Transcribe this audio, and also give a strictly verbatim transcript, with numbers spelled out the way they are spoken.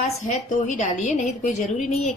पास है तो ही डालिए, नहीं तो कोई ज़रूरी नहीं है।